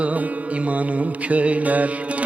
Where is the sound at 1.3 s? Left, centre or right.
Right.